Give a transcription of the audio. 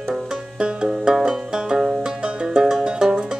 (no speech)